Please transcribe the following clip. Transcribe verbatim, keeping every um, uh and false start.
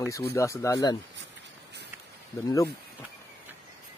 Lisuda sa dalan. Danlog.